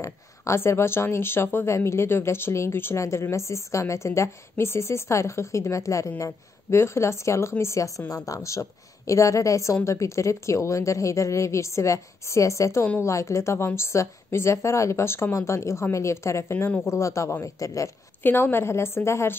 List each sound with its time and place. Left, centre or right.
0.0 s speech: left
18.2 s speech: left